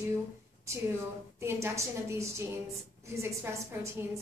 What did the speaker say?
Due to the induction of these genes whose expressed proteins.